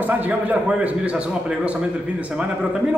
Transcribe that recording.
Están? Llegamos ya el jueves, mire, se asoma peligrosamente el fin de semana, pero también